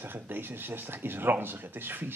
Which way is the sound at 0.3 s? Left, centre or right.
Right.